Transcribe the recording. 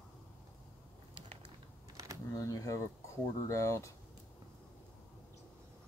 And then you have a quartered out.